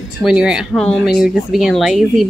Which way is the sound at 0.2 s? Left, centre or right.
Centre.